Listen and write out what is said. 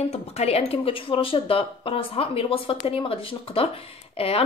نطبقها، لأن كما كتشوفوا راه شاده راسها، mais الوصفة الثانية ما غاديش نقدر.